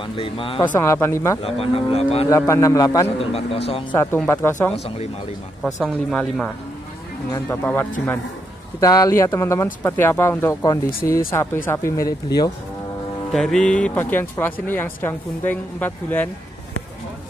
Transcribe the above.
085 868 868 140 140 055 055 dengan Bapak Warjiman. Kita lihat teman-teman seperti apa untuk kondisi sapi-sapi milik beliau. Dari bagian sebelah sini yang sedang bunting 4 bulan.